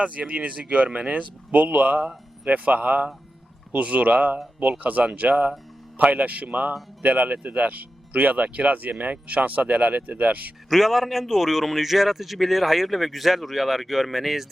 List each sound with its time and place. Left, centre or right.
0.0 s speech: right
10.7 s a man's voice: centre